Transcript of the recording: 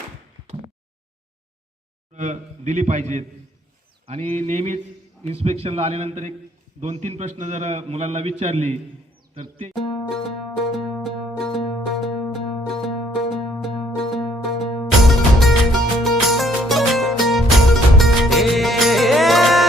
दिली पाहिजेत आणि नेहमीच इन्स्पेक्शनला आल्यानंतर एक दोन तीन प्रश्न जर मुलांना विचारली तर ते.